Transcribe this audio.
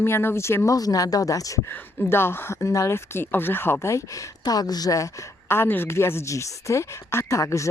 Mianowicie można dodać do nalewki orzechowej także anyż gwiaździsty, a także